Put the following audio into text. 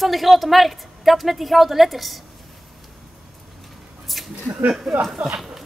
Van de Grote Markt, dat met die gouden letters.